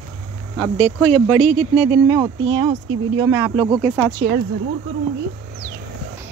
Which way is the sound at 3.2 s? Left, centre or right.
Centre.